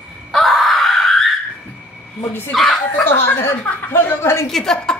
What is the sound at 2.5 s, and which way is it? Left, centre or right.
Speech, centre.